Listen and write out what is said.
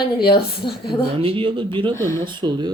Vanilyalısına kadar. Vanilyalı bira da nasıl oluyor?